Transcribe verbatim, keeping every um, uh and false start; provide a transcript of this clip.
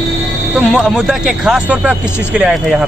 तो मुद्दा के खास तौर पे आप किस चीज़ के लिए आए थे यहाँ?